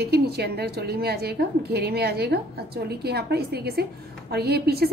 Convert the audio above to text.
देखिए नीचे अंदर चोली में आ जाएगा, घेरे में आ जाएगा और चोली के यहाँ पर इस तरीके से। और ये पीछे से।